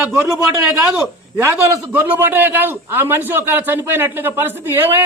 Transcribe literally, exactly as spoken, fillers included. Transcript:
గొర్రెలు పోవటమే కాదు, యాదవుల గొర్రెలు పోవటమే కాదు, ఆ మనిషి ఒక చనిపోయినట్లయితే పరిస్థితి ఏమై.